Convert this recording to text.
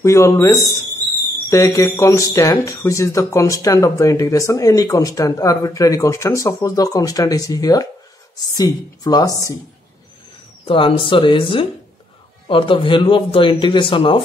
We always take a constant, which is the constant of the integration, any constant, arbitrary constant. Suppose the constant is here c plus c. The answer is, or the value of the integration of